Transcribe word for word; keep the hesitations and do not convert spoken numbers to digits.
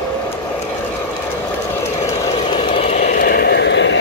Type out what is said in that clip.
(no speech)